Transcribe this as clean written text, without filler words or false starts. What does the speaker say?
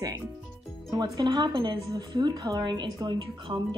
And what's gonna happen is the food coloring is going to come